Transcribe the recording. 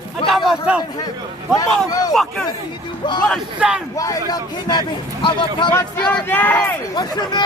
I got myself. Motherfucker! What I said? Why are y'all kidnapping? What's your name? What's your name?